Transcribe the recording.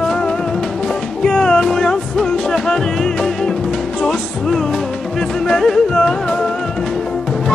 Gel uyansın şehrim, coşsun bizim eller.